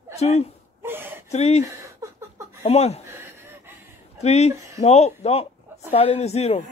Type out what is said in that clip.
2, 3, come on. 3, no, don't. Start in the 0.